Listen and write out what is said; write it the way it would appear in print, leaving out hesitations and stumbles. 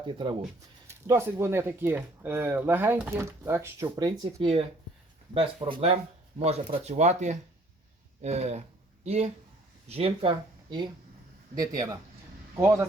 Траву. Досить вони такі легенькі, так що, в принципі, без проблем може працювати і жінка, і дитина. Кого